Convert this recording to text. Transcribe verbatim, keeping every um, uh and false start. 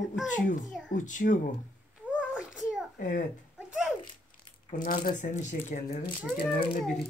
Uçuyor. Uçuyor bu. Bu uçuyor. Evet. Uçuyor. Bunlar da senin şekerlerin. Şekerlerin de.